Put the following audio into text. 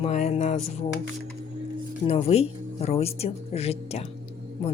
Має назву "Новий розділ життя".